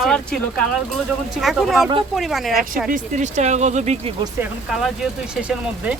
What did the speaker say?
Colour ছিল, কালারগুলো যখন ছিল তখন এখন অল্প পরিমাণে আছে 120-30 টাকা গজ বিক্রি করছি। এখন কালার যেহেতু শেষের মধ্যে।